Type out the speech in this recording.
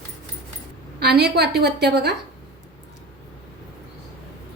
आणि एक वाटी वत्त्या बघा.